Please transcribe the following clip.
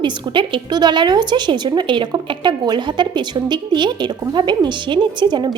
বিস্কুটের একটু দলা রয়েছে, সেই জন্য এরকম একটা গোল হাতার পেছন দিক দিয়ে এরকমভাবে মিশিয়ে নিচ্ছি যেন।